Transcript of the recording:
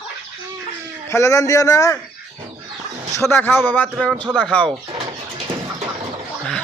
ফেলে দান দিও না, সদা খাও বাবা, তুমি এখন সদা খাও।